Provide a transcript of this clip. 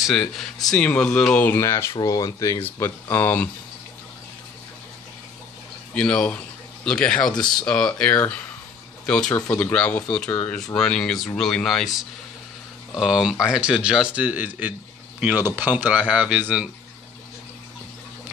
It seem a little natural and things, but you know, look at how this air filter for the gravel filter is running. Is really nice. I had to adjust it. You know, the pump that I have isn't